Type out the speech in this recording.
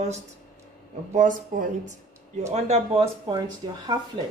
Your bust point, your under bust point, your half length.